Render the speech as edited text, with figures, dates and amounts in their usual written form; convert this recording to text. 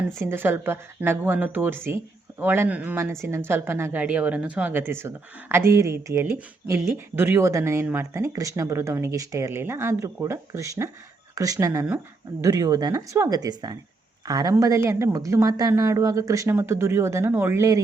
ಮನಸ್ಸಿಂದ ಸ್ವಲ್ಪ ನಗುವನ್ನು ತೋರಿಸಿ, ಒಳ ಮನಸ್ಸಿನ ಸ್ವಲ್ಪ ನಗಾಡಿ ಅವರನ್ನು ಸ್ವಾಗತಿಸೋದು. ಅದೇ ರೀತಿಯಲ್ಲಿ ಇಲ್ಲಿ ದುರ್ಯೋಧನ ಏನು ಮಾಡ್ತಾನೆ? ಕೃಷ್ಣ ಬರುವುದು ಅವನಿಗೆ ಇಷ್ಟ ಇರಲಿಲ್ಲ. ಆದರೂ ಕೂಡ ಕೃಷ್ಣನನ್ನು ದುರ್ಯೋಧನ ಸ್ವಾಗತಿಸ್ತಾನೆ. ಆರಂಭದಲ್ಲಿ, ಅಂದರೆ ಮೊದಲು ಮಾತನಾಡುವಾಗ ಕೃಷ್ಣ ಮತ್ತು ದುರ್ಯೋಧನನು ಒಳ್ಳೆಯ.